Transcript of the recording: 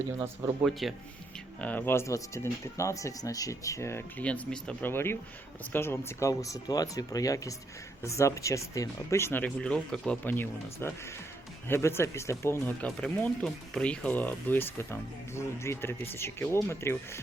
У нас в роботі ВАЗ-2115, значить, клієнт з міста Броварів. Розкажу вам цікаву ситуацію про якість запчастин. Обична регулювання клапанів у нас. Да? ГБЦ після повного капремонту проїхала близько там 2-3 тисячі кілометрів.